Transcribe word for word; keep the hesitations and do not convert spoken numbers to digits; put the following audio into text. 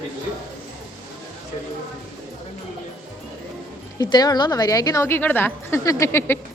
ഇത്രേ ഉള്ളൂ. മര്യാദയ്ക്ക് നോക്കി ഇങ്ങോട്ടാ.